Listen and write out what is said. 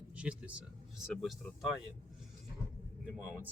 Чиститься, все швидко тає. Нема.